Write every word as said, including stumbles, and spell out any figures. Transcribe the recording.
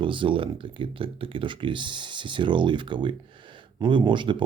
Зелений, такий, так, такий трошки сіро-оливковий. Ну, ви можете.